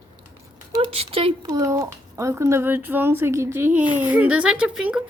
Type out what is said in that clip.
진짜 이뻐요. 아, 근데 왜 주황색이지? 근데 살짝 핑크.